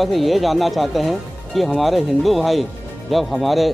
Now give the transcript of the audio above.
से ये जानना चाहते हैं कि हमारे हिंदू भाई जब हमारे।